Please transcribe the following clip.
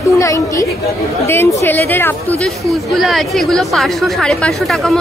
290। দেন ছেলেদের up to যে শুজগুলো আছে এগুলো 500 550 টাকা।